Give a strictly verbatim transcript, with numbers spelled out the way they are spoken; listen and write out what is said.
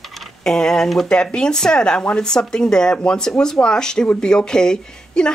And with that being said, I wanted something that once it was washed, it would be okay. You know